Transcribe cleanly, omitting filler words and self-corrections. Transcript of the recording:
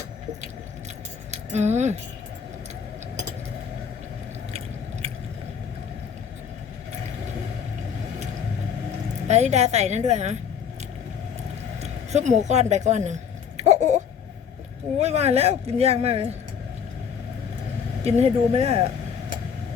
ปาริดาใส่นั่นด้วยฮะ ซุปหมูก้อนไปก้อนหนึ่ง โอ้โห โอ้ยว่าแล้วกินยากมากเลย กินให้ดูไม่ได้อะ